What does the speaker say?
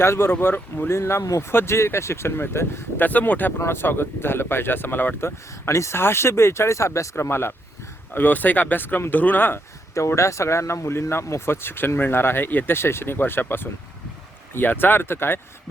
त्याचबरोबर मुलींना मोफत जे काय शिक्षण मिळतं त्याचं मोठ्या प्रमाणात स्वागत झालं पाहिजे असं मला वाटतं. आणि 642 अभ्यासक्रमाला, व्यावसायिक अभ्यासक्रम धरून हा, तेवढ्या सगळ्यांना मुलींना मोफत शिक्षण मिळणार आहे येत्या शैक्षणिक वर्षापासून. याचा अर्थ काय?